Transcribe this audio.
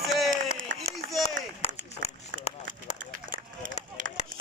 Easy!